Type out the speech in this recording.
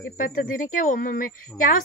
20 ದಿನಕ್ಕೆ ಒಮ್ಮೊಮ್ಮೆ. ಯಾವ